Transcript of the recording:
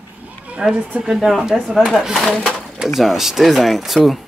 I just took a dump. That's what I got to say. That John Stiz ain't too.